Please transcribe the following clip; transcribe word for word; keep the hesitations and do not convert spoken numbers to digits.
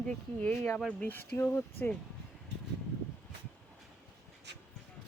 দেখি এই আবার বৃষ্টিও হচ্ছে।